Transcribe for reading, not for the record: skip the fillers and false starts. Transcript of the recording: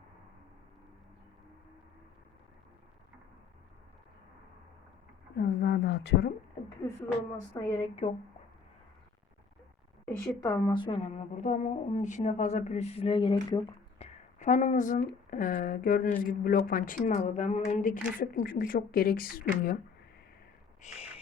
Biraz daha dağıtıyorum. Pürüzsüz olmasına gerek yok. Eşit dağılması önemli burada ama onun içinde fazla pürüzsüzlüğe gerek yok. Fanımızın gördüğünüz gibi blok fan Çin malı. Ben bunun önündekini söktüm çünkü çok gereksiz duruyor.